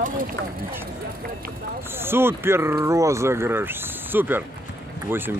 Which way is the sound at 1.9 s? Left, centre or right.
Centre.